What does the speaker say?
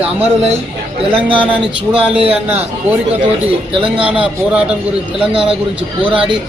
అమరులై తెలంగాణని చూడాలి అన్న కోరికతోటి తెలంగాణ పోరాటం గురించి, తెలంగాణ గురించి పోరాడి.